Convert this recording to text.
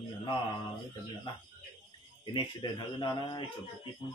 Me nyuam noj, wb cov me nyuam noj. Ces nej sawv daws nrog wb noj na ib tsoom kwv tij phooj.